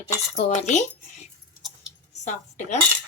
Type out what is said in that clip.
కలిపేసుకోవాలి సాఫ్ట్గా.